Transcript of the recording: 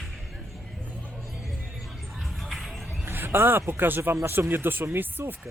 A, pokażę wam naszą niedoszłą miejscówkę.